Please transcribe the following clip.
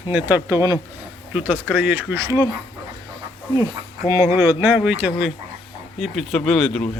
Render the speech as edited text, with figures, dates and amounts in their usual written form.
Не так то воно тут з краєчку йшло. Ну, помогли, одне витягли і підсобили друге.